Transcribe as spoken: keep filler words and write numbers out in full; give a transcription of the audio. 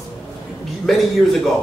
Many years ago.